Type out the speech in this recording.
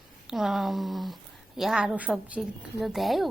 আরও সব যেগুলো দেয়।